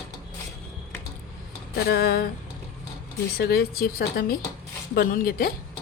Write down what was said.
तर हे सगळे चिप्स आता मी बनवून घेते.